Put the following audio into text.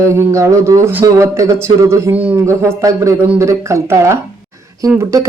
ಹಿಂಗೆ ಅಳೋದು, ಒತ್ತೆಗ ಚುರೋದು, ಹಿಂಗೆ ಹೊಸ್ದಾಗಿ ಬರೀ ಇದೊಂದು ಬೇರೆ ಕಲ್ತಾಳ. ಹಿಂಗೆ ಬುಟ್ಟೆ.